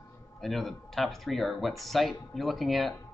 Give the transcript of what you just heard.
I know the top three are what site you're looking at,